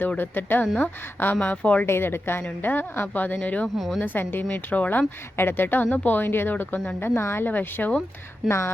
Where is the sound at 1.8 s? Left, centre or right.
Left.